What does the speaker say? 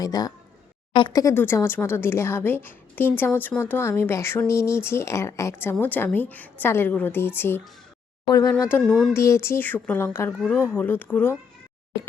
ময়দা 1 থেকে 2 চামচ মতো দিলে হবে। 3 চামচ মতো আমি বেসন নিয়ে নিয়েছি আর 1 চামচ আমি চালের গুঁড়ো দিয়েছি। পরিমাণ মতো নুন দিয়েছি, শুকনো লঙ্কার গুঁড়ো, হলুদ গুঁড়ো, একটু।